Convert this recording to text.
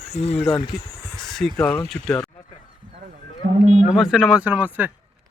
ఇవ్వడానికి శ్రీకారం చుట్టారు. నమస్తే నమస్తే నమస్తే.